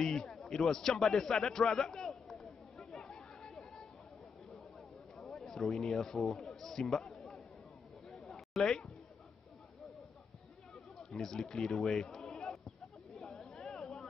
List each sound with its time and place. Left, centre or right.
0.0 s a sound: centre
0.4 s a man's voice: centre
3.0 s chatter: centre
5.2 s speech: centre
6.3 s a sound: centre
11.0 s speech: centre
13.2 s chatter: centre